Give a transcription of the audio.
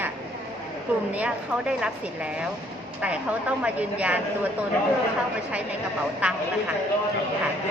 กลุ่มนี้เขาได้รับสิทธิ์แล้ว แต่เขาต้องมายืนยันตัวตนเพื่อเข้าไปใช้ในกระเป๋าตังค์นะคะค่ะ